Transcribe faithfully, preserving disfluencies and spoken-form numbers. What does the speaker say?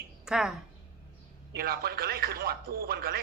ค่ะ นี่ล่ะเพิ่นก็เลยขึ้นฮอดปู่เพิ่นก็เลย